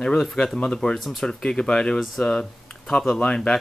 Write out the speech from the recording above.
I really forgot the motherboard. It's some sort of Gigabyte. It was top of the line back